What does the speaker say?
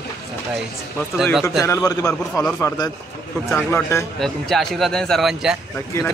सकाळीच. मस्त. युट्यूब चॅनलवरती भरपूर फॉलोअर्स वाढत आहेत, खूप चांगलं वाटतंय. तर तुमच्या आशीर्वादाने सर्वांच्या. नक्की.